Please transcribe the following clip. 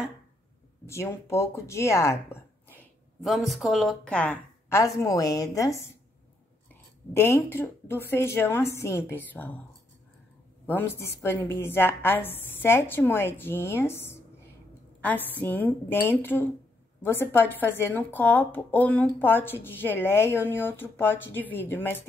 De um pouco de água. Vamos colocar as moedas dentro do feijão assim, pessoal. Vamos disponibilizar as 7 moedinhas assim dentro. Você pode fazer num copo ou num pote de geleia ou em outro pote de vidro, mas